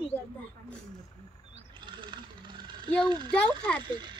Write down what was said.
ये उपजाऊ खाद है।